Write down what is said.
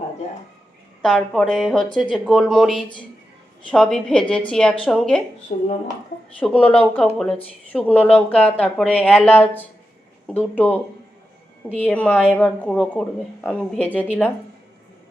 তারপরে হচ্ছে যে গোলমরিচ, সবই ভেজেছি একসঙ্গে। শুকনো লঙ্কাও বলেছি, শুকনো লঙ্কা, তারপরে এলাচ দুটো দিয়ে মা এবার গুঁড়ো করবে। আমি ভেজে দিলাম।